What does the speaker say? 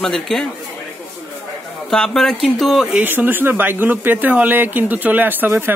আপনাদেরকে। তো আপনারা কিন্তু এই সুন্দর সুন্দর বাইকগুলো পেতে হলে কিন্তু চলে আসতে হবে।